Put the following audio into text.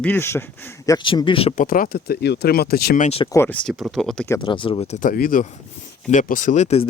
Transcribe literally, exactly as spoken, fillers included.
Більше, як чим більше потратити і отримати чим менше користі. Про то отаке треба зробити. Та відео, де поселитись.